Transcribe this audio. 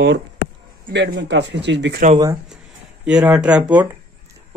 और बेड में काफ़ी चीज़ बिखरा हुआ है। ये रहा ट्राइपॉड।